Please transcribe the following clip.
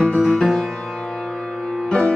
(no speech)